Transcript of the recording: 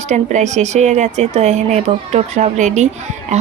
অনুষ্ঠান প্রায় শেষ হয়ে গেছে, তো এখানে ভোগ টোগ সব রেডি।